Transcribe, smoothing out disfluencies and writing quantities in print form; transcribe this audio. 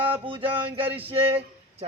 పూజాం కరిష్యే.